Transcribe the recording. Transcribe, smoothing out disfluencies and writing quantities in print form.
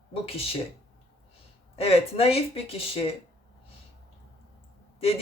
Bu kişi. Evet, naif bir kişi.